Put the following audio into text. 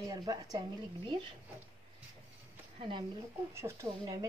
بقى تعملي كبير. هنعمل لكم، شفتوا بنعمل.